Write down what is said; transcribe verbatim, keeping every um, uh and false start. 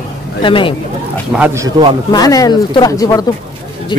تمام. عشان ما حدش يتوه عن الطرح. معانا الطرح دي برضو دي.